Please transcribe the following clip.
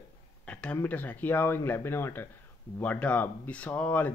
ඇතැම් විට රැකියාවෙන් ලැබෙනවට වඩා විශාල.